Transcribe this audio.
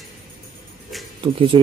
তো খিচুড়ি।